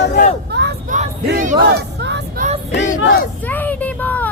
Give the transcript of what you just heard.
Boss boss D boss. Boss boss. D boss. Jai D boss.